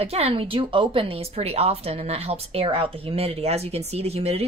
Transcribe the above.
Again, we do open these pretty often, and that helps air out the humidity. As you can see, the humidity